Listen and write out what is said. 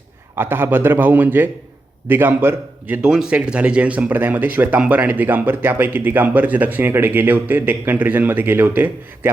आता हा भद्रबाहू म्हणजे दिगांबर, जे दोन सेक्ट झाले जैन संप्रदायामध्ये, श्वेतांबर आणि दिगांबर. त्यापैकी दिगांबर जे दक्षिणेकडे गेले होते, डेक्कन रिजनमध्ये गेले होते, त्या.